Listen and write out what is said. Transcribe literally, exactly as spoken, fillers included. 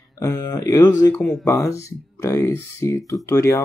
Uh, eu usei como base para esse tutorial.